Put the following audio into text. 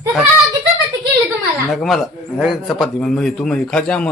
खावा की चपाती केली तुम्हाला. नका मला नाही चपाती, म्हणजे तू म्हणजे खा.